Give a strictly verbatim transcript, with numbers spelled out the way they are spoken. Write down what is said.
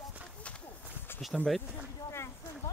Chceš tam být? Ne.